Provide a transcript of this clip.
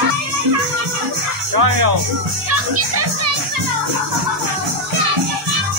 Daniel.